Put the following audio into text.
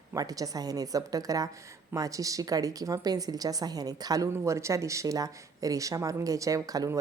वाटीच्या साह्याने चपटं करा. माचीसची काडी किंवा पेन्सिलच्या साह्याने खालून वरच्या दिशेला रेषा मारून घ्यायच्या आहे. खालून.